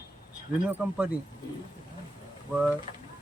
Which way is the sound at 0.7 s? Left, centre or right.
Centre.